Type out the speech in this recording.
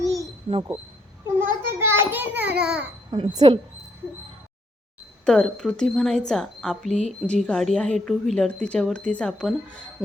नको, चल. तर पृथ्वी म्हणायचा, आपली जी गाडी आहे टू व्हीलर, तिच्यावरतीच आपण.